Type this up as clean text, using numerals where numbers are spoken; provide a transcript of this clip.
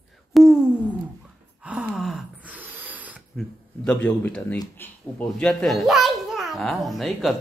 हाँ दब जाओ बेटा, नहीं ऊपर उठ जाते हैं। हाँ नहीं कर।